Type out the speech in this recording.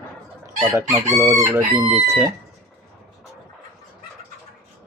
কড়কনাথগুলো regular ডিম দিচ্ছে।